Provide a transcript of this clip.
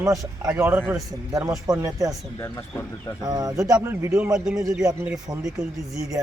মাস আগে অর্ডার করেছেন, 1.5 মাস পর নিতে আসেন। 1.5 মাস পর দিতে আছে। যদি আপনার ভিডিওর মাধ্যমে যদি আপনাকে ফোন দিয়ে কেউ যদি জিজ্ঞাসা।